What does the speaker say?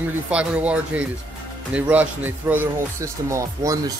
I'm gonna do 500 water changes. And they rush and they throw their whole system off. One, there's